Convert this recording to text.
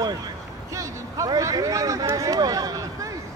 Right, get in there, man.